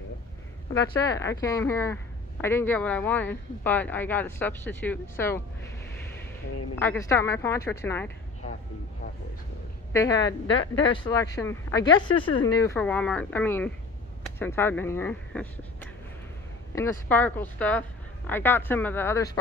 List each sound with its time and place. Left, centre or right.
1.0 s speech: centre
6.8 s speech: centre
9.9 s speech: centre
10.5 s speech: left
10.9 s speech: centre